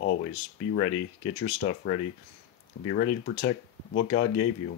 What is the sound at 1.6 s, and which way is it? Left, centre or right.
Speech, left.